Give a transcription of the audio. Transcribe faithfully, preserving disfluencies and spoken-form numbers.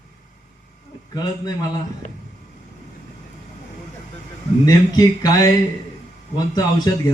कळत नाही मला नेमकी काय कोणतं औषध.